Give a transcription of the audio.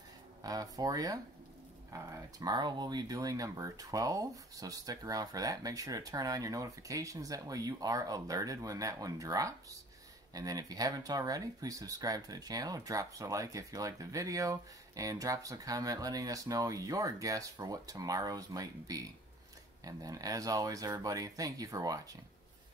for you. Tomorrow we'll be doing number 12, so stick around for that. Make sure to turn on your notifications. That way you are alerted when that one drops. And then if you haven't already, please subscribe to the channel, drop us a like if you like the video, and drop us a comment letting us know your guess for what tomorrow's might be. And then, as always, everybody, thank you for watching.